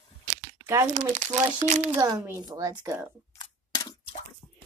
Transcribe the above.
Guys, we're gonna be flushing gummies. Let's go.